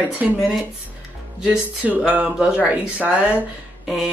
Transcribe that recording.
Like 10 minutes just to blow dry each side.